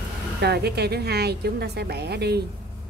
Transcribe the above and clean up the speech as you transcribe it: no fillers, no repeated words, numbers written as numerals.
Rồi cái cây thứ hai chúng ta sẽ bẻ đi.